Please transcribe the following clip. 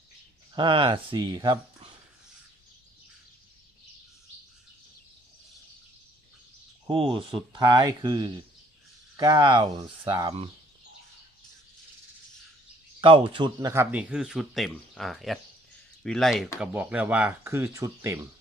54 ครับ คู่สุดท้ายคือ 93 9 ชุดนะครับ นี่คือชุดเต็มแอดวิไลก็บอกแล้วว่าคือชุดเต็ม